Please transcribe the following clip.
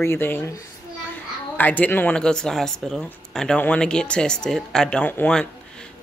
Breathing. I didn't want to go to the hospital. I don't want to get tested. I don't want